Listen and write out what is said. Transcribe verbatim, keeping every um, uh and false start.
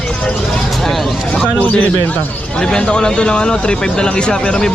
Ayan. Magkano mo binibenta? Binibenta ko lang to ng ano, three five na lang isa, pero may